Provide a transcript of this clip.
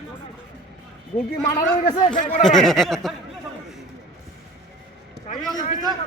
গোলকি murder হয়ে গেছে।